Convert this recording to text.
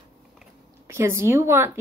Because you want